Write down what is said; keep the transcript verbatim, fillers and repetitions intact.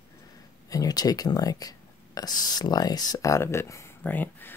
And you're taking like a slice out of it, right?